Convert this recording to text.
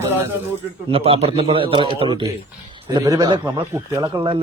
ഇന്നിപ്പോ അപ്പുറത്ത് എത്ര കിട്ടി? അല്ല, ഇവര് വല്ല നമ്മളെ കുട്ടികളൊക്കെ ഉള്ള.